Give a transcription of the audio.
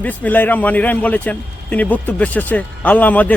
বিসমিল্লাহির রহমানির রহিম বলেছেন। তিনি বক্তব্যের শেষে আল্লাহ আমাদের।